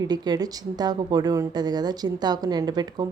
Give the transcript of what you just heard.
పిడికెడు చింతాకు పొడి ఉంటుంది కదా, చింతాకుని ఎండబెట్టుకొని.